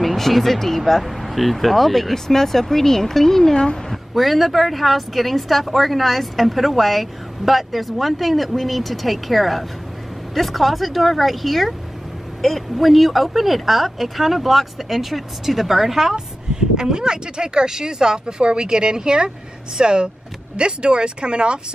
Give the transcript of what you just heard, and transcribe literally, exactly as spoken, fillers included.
She's a diva. She's a diva. Oh, but you smell so pretty and clean now. We're in the birdhouse getting stuff organized and put away, but there's one thing that we need to take care of. This closet door right here, it when you open it up, it kind of blocks the entrance to the birdhouse, and we like to take our shoes off before we get in here. So this door is coming off.